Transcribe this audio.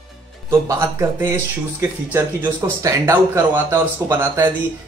तो बात करते हैं इस शूज के फीचर की जो उसको स्टैंड आउट करवाता है और उसको बनाता है दी।